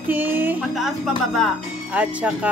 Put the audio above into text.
Pataas pababa. At saka